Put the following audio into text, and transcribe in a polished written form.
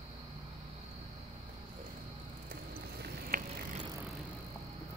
(no speech)